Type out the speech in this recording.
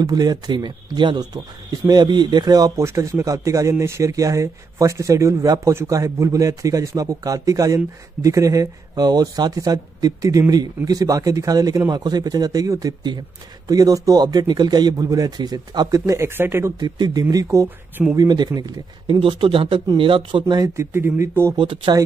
भूल भुलैया 3 में। जी हाँ दोस्तों, इसमें अभी देख रहे हो आप पोस्टर जिसमें कार्तिक आर्यन ने शेयर किया है। First schedule wrap हो चुका है भूल भुलैया 3 का, जिसमें आपको कार्तिक आर्यन दिख रहे हैं और साथ ही साथ तृप्ति डिमरी, उनकी सिर्फ आंखें दिखा रहे हैं, लेकिन हम आंखों से ही पहचान जाते हैं कि वो तृप्ति है। तो ये दोस्तों अपडेट निकल के आई है भूल भुलैया 3 से। आप कितने एक्साइटेड हो तृप्ति डिमरी को इस मूवी में देखने के लिए? लेकिन दोस्तों जहां तक मेरा सोचना है, तृप्ति डिमरी तो बहुत अच्छा है।